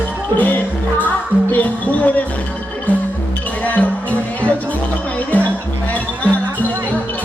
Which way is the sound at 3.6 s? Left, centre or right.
Left.